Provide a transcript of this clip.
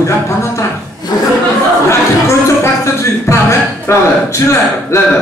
Ja pana trafię. Jakie w końcu pan chce drzwi? Prawe? Prawe. Czy lewe? Lewe.